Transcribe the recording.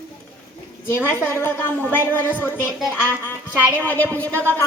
जेव्हा सर्व काम मोबाईलवरच होते, तर शाळेमध्ये पुस्तकं.